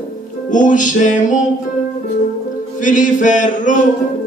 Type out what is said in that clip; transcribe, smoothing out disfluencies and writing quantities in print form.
U scemu, Filiferru.